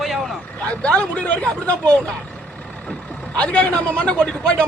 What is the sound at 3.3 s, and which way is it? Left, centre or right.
A man's voice, left.